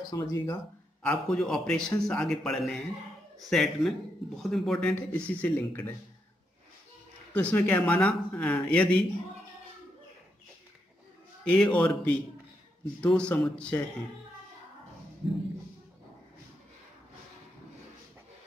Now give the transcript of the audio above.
समझिएगा, आपको जो ऑपरेशंस आगे पढ़ने हैं सेट में बहुत इंपॉर्टेंट है, इसी से लिंक्ड है। तो इसमें क्या है, माना यदि ए और बी दो समुच्चय हैं।